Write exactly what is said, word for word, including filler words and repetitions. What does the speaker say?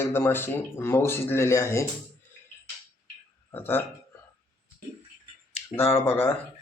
एकदम अशी मऊ शिजलेली आहे. आता डाळ बघा.